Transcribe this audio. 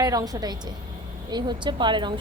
পাড়ের অংশটা এই যে, এই হচ্ছে পাড়ের অংশ।